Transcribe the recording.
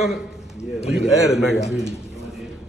Yeah. You added mac and cheese.